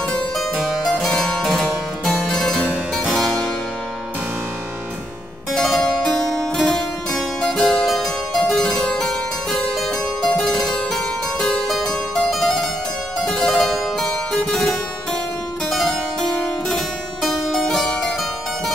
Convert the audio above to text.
(no speech)